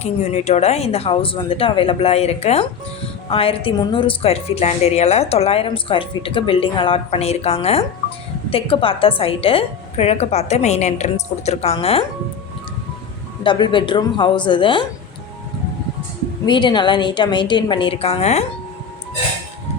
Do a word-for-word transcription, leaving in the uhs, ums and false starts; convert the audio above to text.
யூனிட்டோட இந்த ஹவுஸ் வந்துட்டு அவைலபிளாக இருக்குது. ஆயிரத்தி முந்நூறு square feet land ஏரியாவில் தொள்ளாயிரம் ஸ்கொயர் ஃபீட்டுக்கு பில்டிங் அலாட் பண்ணியிருக்காங்க. தெற்கு பார்த்த சைட்டு, கிழக்கு பார்த்து மெயின் என்ட்ரன்ஸ் கொடுத்துருக்காங்க. Double bedroom house இது. வீடு நல்லா நீட்டாக மெயின்டைன் பண்ணியிருக்காங்க.